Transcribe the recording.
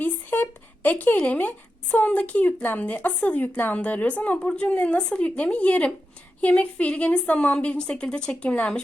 Biz hep ek eylemi sondaki yüklemde, asıl yüklemde arıyoruz ama bu cümlenin asıl yüklemi yerim. Yemek fiili geniş zaman birinci şekilde çekimlenmiş.